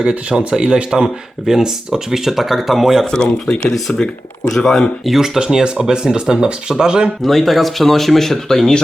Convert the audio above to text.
4000 ileś tam, więc oczywiście ta karta moja, którą tutaj kiedyś sobie używałem, już też nie jest obecnie dostępna w sprzedaży. No i teraz przenosimy się tutaj niżej.